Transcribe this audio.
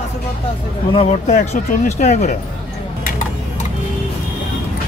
সোনা ভর্তা 140 টাকা করে।